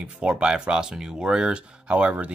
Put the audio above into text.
For Bifrost or New Warriors. However, the